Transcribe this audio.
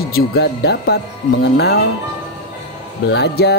Juga dapat mengenal, belajar.